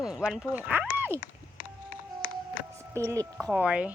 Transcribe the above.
วันพรุ่งอ้าย Spirit Coin.